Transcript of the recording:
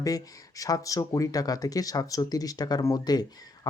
720 টাকা থেকে 730 টাকার মধ্যে।